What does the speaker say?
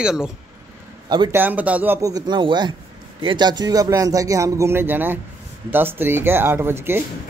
कर लो। अभी टाइम बता दो आपको कितना हुआ है। ठीक है, चाचू जी का प्लान था कि हमें घूमने जाना है, 10 तारीख है, 8 बज के।